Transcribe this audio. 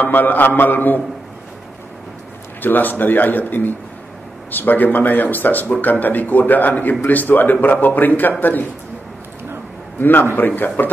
Amal-amalmu. Jelas dari ayat ini. Sebagaimana yang Ustaz sebutkan tadi, godaan iblis itu ada berapa peringkat tadi? 6 peringkat.